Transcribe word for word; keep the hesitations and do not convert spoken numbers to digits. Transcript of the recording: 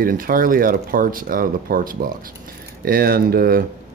Entirely out of parts out of the parts box. And uh,